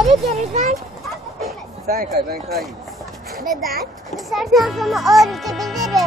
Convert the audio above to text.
Geri Sen kay, ben kaymayayım. Neden? İstersen sana öğretebilirim.